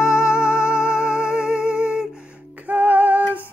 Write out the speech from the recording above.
'Cause